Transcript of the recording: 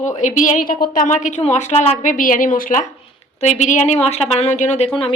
তো এই বিরিয়ানিটা করতে আমার কিছু মশলা লাগবে, বিরিয়ানি মশলা। তো এই বিরিয়ানি মশলা বানানোর জন্য দেখুন আমি